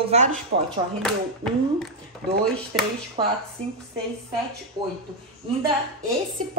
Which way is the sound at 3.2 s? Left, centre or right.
Centre.